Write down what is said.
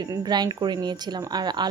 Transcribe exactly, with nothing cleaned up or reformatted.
Grind করে নিয়েছিলাম। আর।